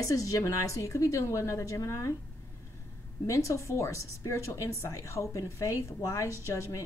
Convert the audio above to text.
This is Gemini, so you could be dealing with another Gemini. Mental force, spiritual insight, hope and faith, wise judgment,